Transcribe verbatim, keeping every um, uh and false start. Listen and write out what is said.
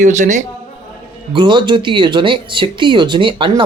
ಯೋಜನೆ, ಗೃಹಜ್ಯೋತಿ ಯೋಜನೆ, ಶಕ್ತಿ ಯೋಜನೆ, ಅನ್ನ.